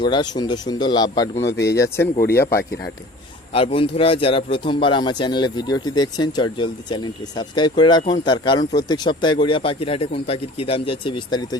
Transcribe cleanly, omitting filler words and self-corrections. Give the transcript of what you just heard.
জোড়া সুন্দর সুন্দর লাভবার্ডগুলো পেয়ে যাচ্ছেন গড়িয়া পাখির হাটে। আর বন্ধুরা, যারা প্রথমবার আমার চ্যানেলে ভিডিওটি দেখছেন, চটজলদি চ্যানেলটি সাবস্ক্রাইব করে রাখুন। তার কারণ প্রত্যেক সপ্তাহে গড়িয়া পাখির হাটে কোন পাখির কী দাম যাচ্ছে বিস্তারিত।